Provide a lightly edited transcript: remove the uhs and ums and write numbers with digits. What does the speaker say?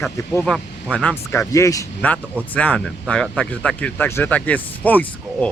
Taka typowa panamska wieś nad oceanem. Także takie swojsko. O,